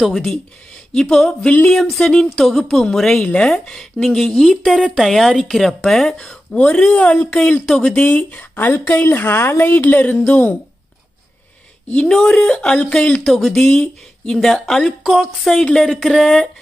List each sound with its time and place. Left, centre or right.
0.9 s a woman's voice: centre
8.0 s speech: left
11.9 s speech: centre
12.5 s speech: centre
13.2 s a woman's voice: centre